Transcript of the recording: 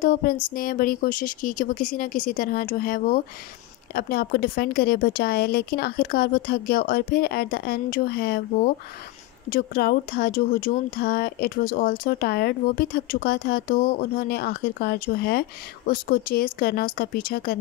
तो प्रिंस ने बड़ी कोशिश की कि वो किसी न किसी तरह जो है वो अपने आप को डिफेंड करे, बचाए, लेकिन आखिरकार वो थक गया। और फिर eight the end जो है वो जो क्राउड था, जो हुजूम था, it was also tired, वो भी थक चुका था। तो उन्होंने आखिरकार जो है उसको चेज़ करना, उसका पीछा करना।